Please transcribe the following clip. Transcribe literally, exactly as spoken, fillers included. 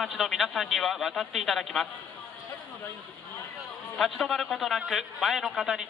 待ちの皆さんには渡っていただきます。立ち止まることなく前の方に。